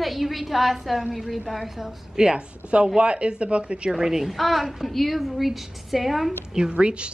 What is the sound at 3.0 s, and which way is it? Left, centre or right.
Speech, right.